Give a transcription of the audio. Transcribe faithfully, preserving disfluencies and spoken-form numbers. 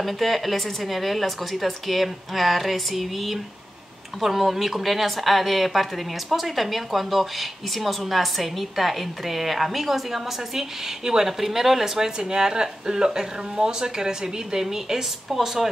Les enseñaré las cositas que uh, recibí por mi cumpleaños de parte de mi esposo y también cuando hicimos una cenita entre amigos, digamos así. Y bueno, primero les voy a enseñar lo hermoso que recibí de mi esposo.